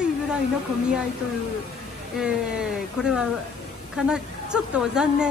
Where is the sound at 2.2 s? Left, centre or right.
Centre.